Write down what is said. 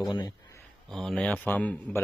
लोगों ने नया फार्म।